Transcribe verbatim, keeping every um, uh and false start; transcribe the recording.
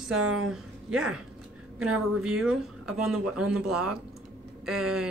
So yeah, I'm gonna have a review up on the on the blog, and.